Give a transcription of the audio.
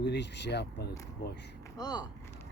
Bugün hiçbir şey yapmadık. Boş. Ha.